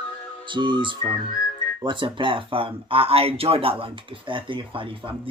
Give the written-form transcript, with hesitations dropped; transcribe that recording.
Jeez, fam. What's a player, fam? I enjoyed that one. I think funny, fam.